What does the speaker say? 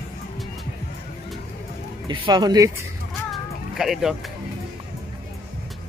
You found it? Got the duck.